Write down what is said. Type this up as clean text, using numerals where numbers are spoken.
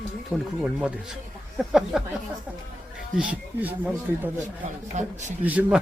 돈 그거 얼마 돼서? 20만 원 투입받아. 20만.